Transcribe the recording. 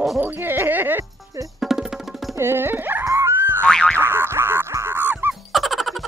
โอเค